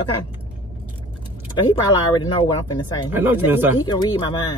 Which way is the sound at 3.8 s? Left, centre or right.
Centre.